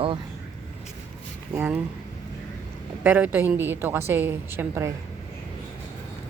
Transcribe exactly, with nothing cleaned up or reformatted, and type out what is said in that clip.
Oh. Yan. Pero ito hindi ito kasi syempre.